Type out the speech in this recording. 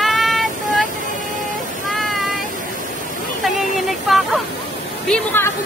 1, 2, 3, smile! Nanginginig pa ako. Bi, mukha ako.